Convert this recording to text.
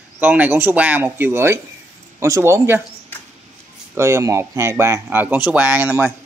Con này con số 3 1,5 triệu. Con số 4 chứ. Coi 1 2 3. Con số 3 nha anh em ơi.